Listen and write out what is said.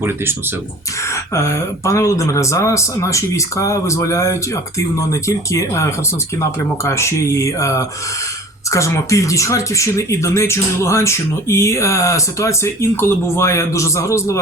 Політичну силу. Пане Володимире, зараз наші війська визволяють активно не тільки Херсонський напрямок, а ще й, скажімо, північ Харківщини і Донеччину, і Луганщину. І ситуація інколи буває дуже загрозлива.